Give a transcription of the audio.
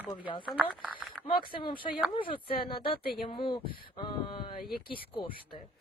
Зобов'язана. Максимум, що я можу, це надати йому якісь кошти.